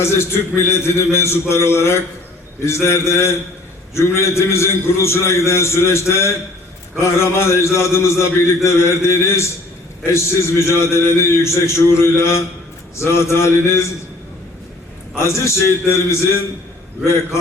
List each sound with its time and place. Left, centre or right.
0.0 s a man's voice: left
15.2 s a man's voice: left